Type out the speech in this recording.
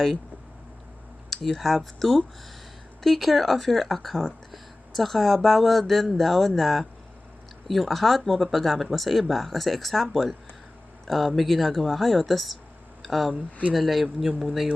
You have to take care of your account. Tsaka, bawal din daw na yung account mo, papagamit mo sa iba. Kasi example, may ginagawa kayo, tapos pinalive nyo muna yung